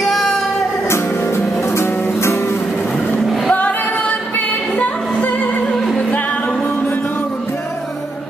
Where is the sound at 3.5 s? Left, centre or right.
Left.